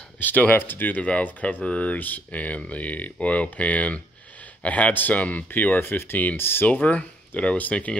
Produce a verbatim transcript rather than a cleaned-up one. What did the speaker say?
I still have to do the valve covers and the oil pan. I had some P O R fifteen silver that I was thinking